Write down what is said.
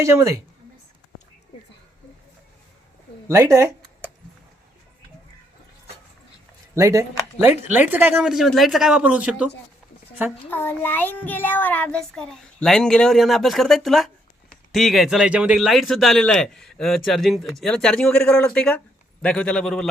याच्यामध्ये लाईट आहे, लाईट आहे. लाईटचं काय काम आहे त्याच्यामध्ये? लाईटचा काय वापर होऊ शकतो, सांग. लाईन गेल्यावर अभ्यास करायला. लाईन गेल्यावर यांना अभ्यास करतायत तुला? ठीक आहे, चला. याच्यामध्ये एक लाईट सुद्धा आलेला आहे. चार्जिंग, याला चार्जिंग वगैरे करावं लागते का? दाखव त्याला बरोबर.